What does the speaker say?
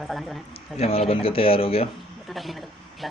ये हमारा बनकर तैयार हो गया।